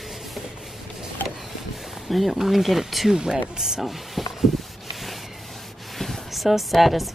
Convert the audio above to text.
I didn't want to get it too wet, so satisfying.